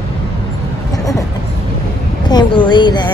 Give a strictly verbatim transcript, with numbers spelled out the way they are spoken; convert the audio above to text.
Can't believe that.